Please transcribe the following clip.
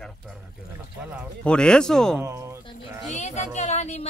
Los perros entienden las palabras. Por eso. Dicen que los animales.